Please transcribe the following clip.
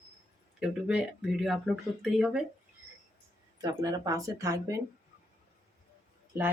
ইউটিউবে video upload করতেই হবে। তো আপনারা পাশে থাকবেন।